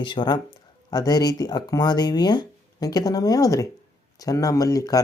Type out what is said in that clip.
ಅದೇ ರೀತಿ ಅಕ್ಕಮಹಾದೇವಿಯ ಅಂಕಿತನಾಮ ಯಾವ್ದು ರೀ? ಚನ್ನಮಲ್ಲಿಕಾರ್ಜುನ.